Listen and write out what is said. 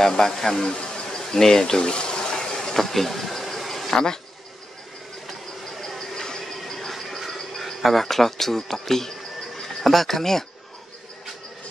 Abba come near to puppy. Abba. Abba close to puppy. Abba come here.